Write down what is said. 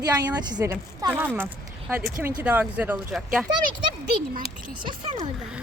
Yan yana çizelim. Tamam mı? Hadi kiminki daha güzel olacak. Gel. Tabii ki de benim arkadaşlar. Sen oradan.